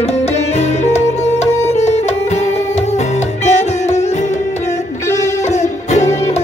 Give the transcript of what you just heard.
(no speech)